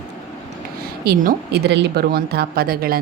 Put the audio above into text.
ಇನ್ನು ಇದರಲ್ಲಿ ಬರುವಂತಹ ಪದಗಳನ್ನು.